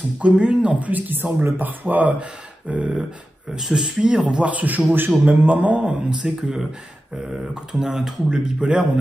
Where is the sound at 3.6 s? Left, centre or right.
Centre.